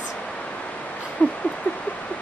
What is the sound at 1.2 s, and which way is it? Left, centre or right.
Rodents, left.